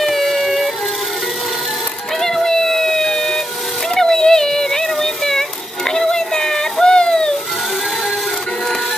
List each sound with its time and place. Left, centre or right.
0.0 s music: centre
2.1 s music: centre
3.9 s a sound: centre